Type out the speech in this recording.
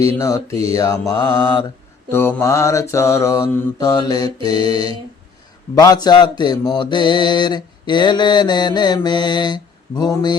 বিনতি আমার তোমার চরণ তলেতে। বাঁচাতে মোদের এলেন নেমে ভূমি।